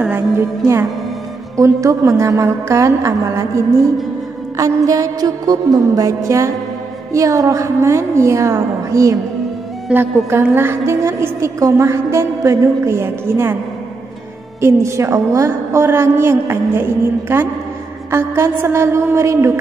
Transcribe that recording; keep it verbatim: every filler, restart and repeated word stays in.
Selanjutnya, untuk mengamalkan amalan ini, Anda cukup membaca Ya Rahman Ya Rahim. Lakukanlah dengan istiqomah dan penuh keyakinan. Insya Allah orang yang Anda inginkan akan selalu merindukan.